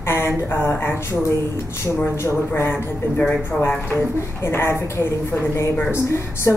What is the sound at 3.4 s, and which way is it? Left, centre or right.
Speech, left.